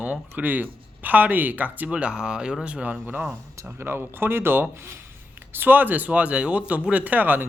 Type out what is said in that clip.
그리고 파리, 깍지벌레, 아, 이런 식으로 하는구나. 자, 그리고 코니도 수화제, 이것도 물에 태워가는.